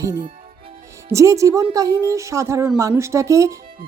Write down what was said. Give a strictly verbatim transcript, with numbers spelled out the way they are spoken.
যে জীবন কাহিনী সাধারণ মানুষটাকে।